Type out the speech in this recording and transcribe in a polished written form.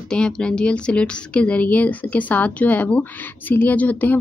हैं। Pharyngeal slits के ज़रिए के साथ जो है वो सीलिया जो होते हैं।